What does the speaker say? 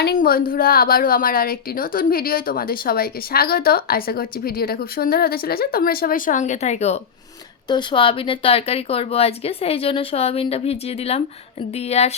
Morning বন্ধুরা, আবারও আমার আরেকটি নতুন ভিডিও তোমাদের সবাইকে স্বাগত। আশা করছি ভিডিওটা খুব সুন্দর হতে চলেছে, তোমরা সবাই সঙ্গে থাকো। তো সোয়াবিনের তরকারি করব আজকে, সেই জন্য সোয়াবিনটা ভিজিয়ে দিলাম, দিয়ে আর।